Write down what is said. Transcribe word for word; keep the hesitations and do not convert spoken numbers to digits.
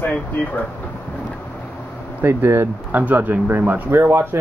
Same deeper. They did. I'm judging very much. We are watching.